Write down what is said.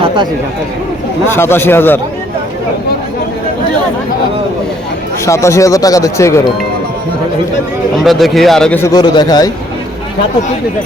87,000। 87,000 টাকা দিচ্ছে এই গরু। আমরা দেখি আরো কিছু গরু দেখাই।